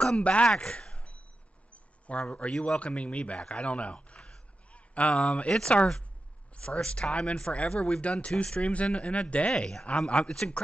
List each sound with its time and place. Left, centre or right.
0.0 s speech: left
1.7 s a sound: left
2.6 s speech: left
9.5 s speech: centre
9.8 s speech: left